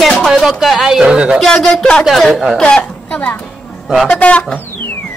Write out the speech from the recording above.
夾佢個腳啊要。腳腳腳腳腳，得未啊？係嘛？得得啦。啊。